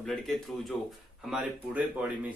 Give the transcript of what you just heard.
Blood के through जो हमारे पूरे बॉडी में।